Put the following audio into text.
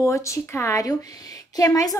Boticário, que é mais ou